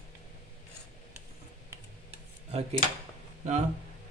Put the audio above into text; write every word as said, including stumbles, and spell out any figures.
Okay. No?